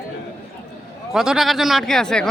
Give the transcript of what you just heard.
কত টাকার জন্য আটকে আছে এখন?